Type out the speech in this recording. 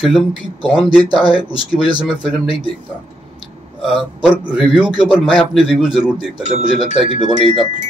Film की कौन देता है उसकी वजह से मैं फिल्म नहीं देखता, पर रिव्यू के ऊपर मैं अपनी रिव्यू जरूर देखता। जब मुझे लगता है कि लोगों ने इतना।